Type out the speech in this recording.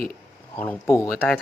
ของหลวงปู่ไว้ใต้